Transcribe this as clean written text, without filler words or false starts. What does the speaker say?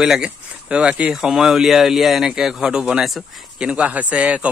লাগে। তো বাকী সময় উলিয়াই উলিয়াই এনেকে ঘৰটো বনাইছো। কেনেকুৱা হৈছে।